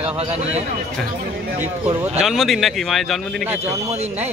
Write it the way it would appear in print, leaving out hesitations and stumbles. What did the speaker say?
ফাঁকা নিয়ে গিফট করবো। জন্মদিন নাকি মায়ের জন্মদিনে? না, জন্মদিন নাই।